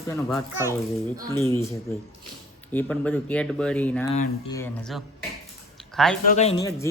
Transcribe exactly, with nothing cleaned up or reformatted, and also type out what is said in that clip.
રૂપિયાનો ભાગ ખાવો જોઈએ, એટલી એવી છે તોય. એ પણ બધું કેડબરી ને આ ને તે ને જો ખાય તો કઈ નહીં એક.